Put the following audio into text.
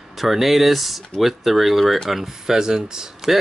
Tornadus with the regular rare Unfezant. But yeah,